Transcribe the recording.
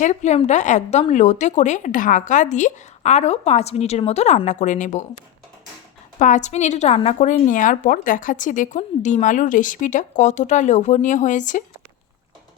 এর ফ্লেমটা একদম লোতে করে ঢাকা দিয়ে আরও 5 মিনিটের মতো রান্না করে নেব। 5 মিনিট রান্না করে নেওয়ার পর দেখাচ্ছি, দেখুন ডিম আলুর রেসিপিটা কতটা লোভনীয় হয়েছে।